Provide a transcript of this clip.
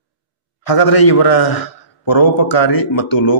ಹಾಗಾದರೆ ಇವರ ಪರೋಪಕಾರಿ ಮತ್ತು.